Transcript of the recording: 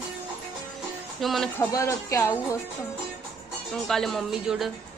જો મને ખબર હોત કે આવું હોત તો હું કાલે મમ્મી જોડે.